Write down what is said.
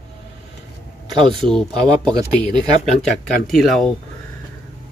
เข้าสู่ภาวะปกตินะครับ หลังจากการที่เรา